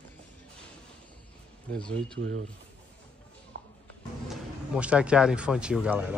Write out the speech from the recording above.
18 euros. Vou mostrar aqui a área infantil, galera.